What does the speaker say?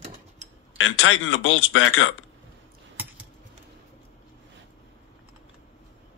And tighten the bolts back up.